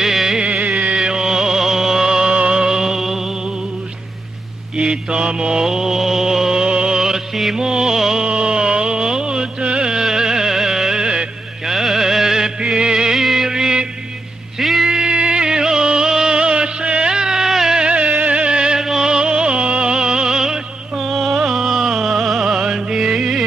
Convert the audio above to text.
Ήταμο θυμώτε και πήρη θείος έρως.